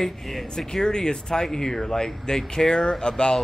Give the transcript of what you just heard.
Yeah. Security is tight here. Like, they care about